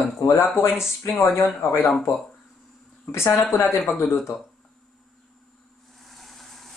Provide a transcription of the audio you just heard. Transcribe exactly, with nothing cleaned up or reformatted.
Kung wala po kayong spring onion, okay lang po. Umpisa na po natin pagluluto.